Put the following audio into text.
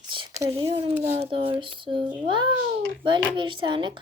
Çıkarıyorum daha doğrusu. Wow! Böyle bir tane.